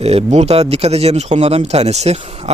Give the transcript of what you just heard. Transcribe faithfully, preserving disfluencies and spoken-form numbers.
Burada dikkat edeceğimiz konulardan bir tanesi.